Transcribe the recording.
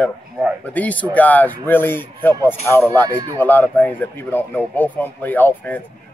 Right. But these two guys really help us out a lot. They do a lot of things that people don't know. Both of them play offense.